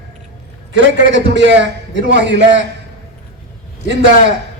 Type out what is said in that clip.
கிளைக்கழகத்துடைய நிர்வாகிகளை இந்த